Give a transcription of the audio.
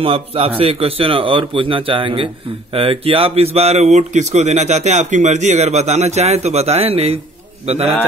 हम आपसे एक क्वेश्चन और पूछना चाहेंगे कि आप इस बार वोट किसको देना चाहते हैं? आपकी मर्जी, अगर बताना चाहें तो बताएं, नहीं बताना।